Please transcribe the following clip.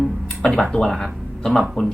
ปฏิบัติตัวล่ะครับสำหรับคน